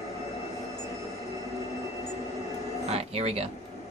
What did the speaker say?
Alright, here we go.